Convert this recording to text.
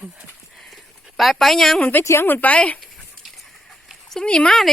ไปไปย่างหุ่นไปเถียงหุ่นไป ซุมนี่มาเลย